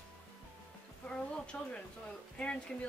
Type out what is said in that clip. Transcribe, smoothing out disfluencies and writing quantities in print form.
For little children, so parents can be